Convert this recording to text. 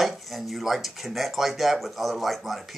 And you like to connect like that with other like-minded people.